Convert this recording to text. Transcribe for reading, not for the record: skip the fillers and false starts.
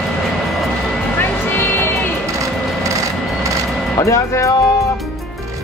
안녕하세요.